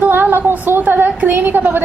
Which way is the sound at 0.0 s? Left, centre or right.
Right.